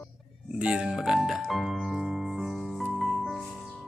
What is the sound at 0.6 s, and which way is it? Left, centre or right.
Speech, centre.